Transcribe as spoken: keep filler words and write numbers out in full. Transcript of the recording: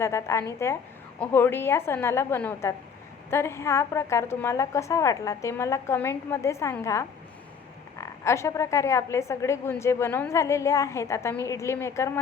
जातात आणि त्या होळी या सणाला बनवतात. तर ह्या प्रकार तुम्हाला कसा वाटला ते मला कमेंटमध्ये सांगा. अशा प्रकारे आपले सगळे गुंजे बनवून झालेले आहेत. आता मी इडली मेकर.